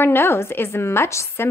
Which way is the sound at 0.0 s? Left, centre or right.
Left.